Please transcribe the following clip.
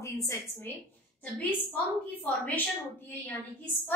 Insects में जब भी स्पर्म की फॉर्मेशन होती है, यानी कि स्पर्म।